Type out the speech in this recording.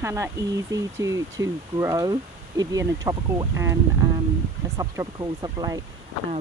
Kind of easy to grow if you're in a tropical and a subtropical sort of like.